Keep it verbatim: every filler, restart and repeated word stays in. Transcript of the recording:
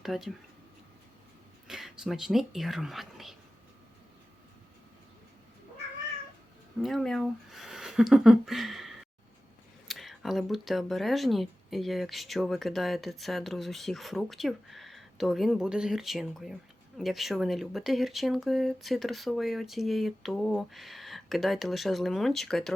Результаті. Смачний і ароматний. Мяу-мяу. Але будьте обережні, якщо ви кидаєте цедру з усіх фруктів, то він буде з гірчинкою. Якщо ви не любите гірчинкою цитрусової оцієї, то кидайте лише з лимончика і.